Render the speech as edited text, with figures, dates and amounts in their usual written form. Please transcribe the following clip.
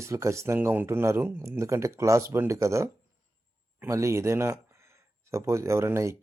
ఖచ్చితంగా ఉంటున్నారు. ఎందుకంటే క్లాస్ బండి కదా. మళ్ళీ ఏదైనా సపోజ్ ఎవరైనా.